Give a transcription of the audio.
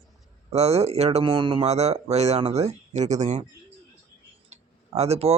அதாவது 2-3 மாத வயதானது இருக்குதுங்க. அது போக.